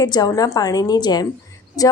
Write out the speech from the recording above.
જવના પાણીની જેમ.